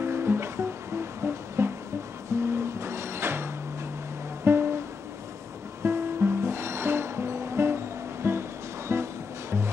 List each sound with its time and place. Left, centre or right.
0.0 s music: right
4.5 s music: right
5.9 s music: right